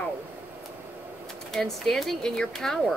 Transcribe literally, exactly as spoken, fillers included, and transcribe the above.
And standing in your power.